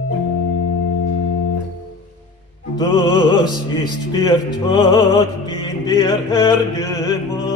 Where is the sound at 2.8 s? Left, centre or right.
Centre.